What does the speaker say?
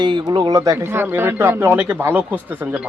এইগুলো দেখাইছিলাম। এবার একটু আপনি অনেকে ভালো খুঁজতেছেন যে।